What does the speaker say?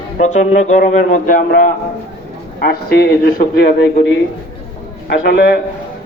প্রচন্ড গরমের মধ্যে আমরা আসছি, এই যে শুকরিয়া আদায় করি। আসলে।